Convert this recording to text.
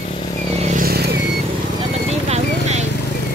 Rồi mình đi vào hướng này.